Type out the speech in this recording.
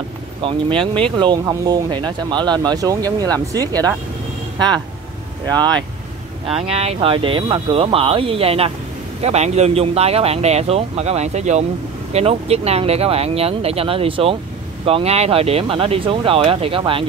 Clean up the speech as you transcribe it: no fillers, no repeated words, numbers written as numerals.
Còn nhấn miết luôn không buông thì nó sẽ mở lên mở xuống giống như làm xiếc vậy đó ha. Rồi ngay thời điểm mà cửa mở như vậy nè, các bạn đừng dùng tay các bạn đè xuống mà các bạn sẽ dùng cái nút chức năng để các bạn nhấn để cho nó đi xuống. Còn ngay thời điểm mà nó đi xuống rồi á, thì các bạn.